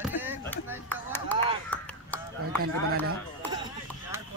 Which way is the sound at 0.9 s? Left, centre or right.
Centre.